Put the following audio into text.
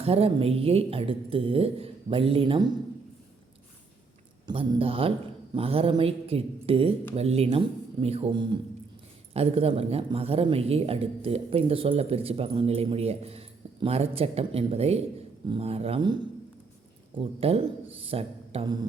மகர மெய்யை அடுத்து வல்லினம் வந்தால் மகரமை கெட்டு வல்லினம் மிகும். அதுக்கு தான் பாருங்கள், மகரமையை அடுத்து. இப்போ இந்த சொல்லை பிரித்து பார்க்கணும் நிலைமொழியை. மரச்சட்டம் என்பதை மரம் கூட்டல் சட்டம்.